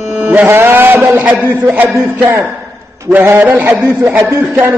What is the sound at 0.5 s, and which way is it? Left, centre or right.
Speech, right.